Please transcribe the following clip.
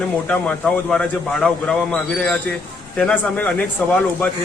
મોટા માથાઓ દ્વારા જે ભાડા ઉઘરાવવામાં આવી રહ્યા છે તેના સામે અનેક સવાલો ઊભા થઈ.